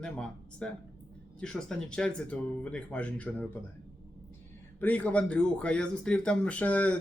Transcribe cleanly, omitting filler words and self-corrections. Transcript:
Нема. Все. Ті, що останні в черзі, то в них майже нічого не випадає. Приїхав Андрюха, я зустрів там ще.